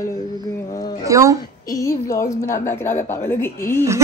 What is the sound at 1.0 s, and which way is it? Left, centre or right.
Speech, centre.